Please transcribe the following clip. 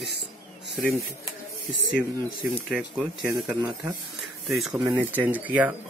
इस SIM track को change करना था, तो इसको मैंने चेंज किया।